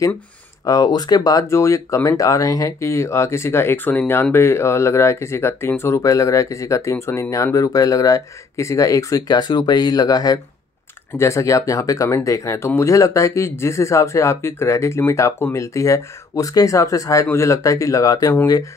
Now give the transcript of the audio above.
उसके बाद जो ये कमेंट आ रहे हैं कि किसी का 199 लग रहा है, किसी का 300 रुपये लग रहा है, किसी का 399 रुपये लग रहा है, किसी का 181 रुपये ही लगा है, जैसा कि आप यहाँ पे कमेंट देख रहे हैं। तो मुझे लगता है कि जिस हिसाब से आपकी क्रेडिट लिमिट आपको मिलती है उसके हिसाब से शायद मुझे लगता है कि लगाते होंगे।